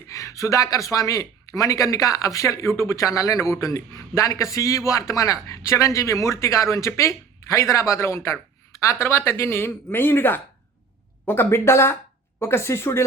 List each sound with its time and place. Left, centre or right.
0.1 s speech: left